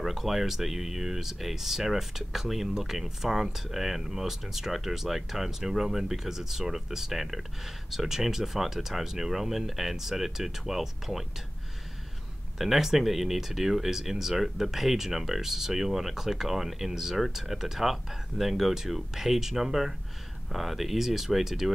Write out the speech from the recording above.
Requires that you use a serifed, clean-looking font, and most instructors like Times New Roman because it's sort of the standard. So change the font to Times New Roman and set it to 12 point. The next thing that you need to do is insert the page numbers. So you'll want to click on Insert at the top, then go to Page Number. The easiest way to do